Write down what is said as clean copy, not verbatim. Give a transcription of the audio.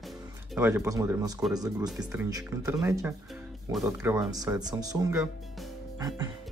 Давайте посмотрим на скорость загрузки страничек в интернете. Вот открываем сайт Samsung.